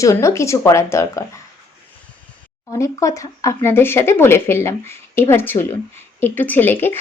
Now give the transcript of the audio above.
জন্য কিছু করার দরকার। অনেক কথা আপনাদের সাথে বলে ফেললাম, এবার চলুন একটু ছেলেকে।